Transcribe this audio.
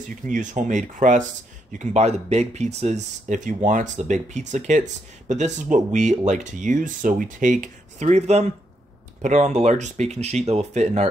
You can use homemade crusts. You can buy the big pizzas if you want, the big pizza kits, but this is what we like to use. So we take 3 of them, put it on the largest baking sheet that will fit in our